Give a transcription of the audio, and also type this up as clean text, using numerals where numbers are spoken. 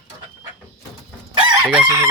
ঠিক আছে।